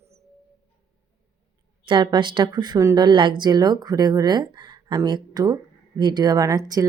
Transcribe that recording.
চারপাশটা খুব সুন্দর লাগছিল, ঘুরে ঘুরে আমি একটু ভিডিও বানাচ্ছিলাম।